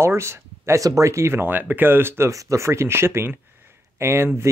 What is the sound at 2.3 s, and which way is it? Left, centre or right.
Speech, right.